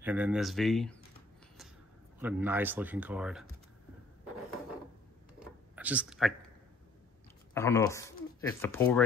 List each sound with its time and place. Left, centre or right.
0.0 s speech: centre
2.1 s speech: centre
5.8 s speech: centre
7.5 s speech: centre